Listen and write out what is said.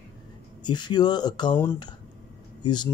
If your account is